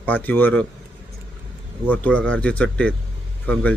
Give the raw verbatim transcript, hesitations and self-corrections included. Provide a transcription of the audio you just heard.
पाथीवर वर्तुळाकार जे चट्टे आहेत फंगल.